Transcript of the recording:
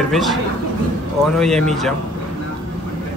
Onu yemeyeceğim.